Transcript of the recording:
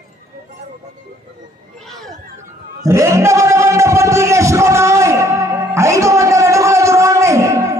రెండవ రౌండ్ పూర్తి చేసుకున్నాయి. 500 అడుగుల దూరాన్ని.